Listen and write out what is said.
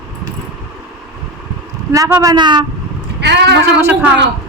লাফাবা না, বসে বসে খাও।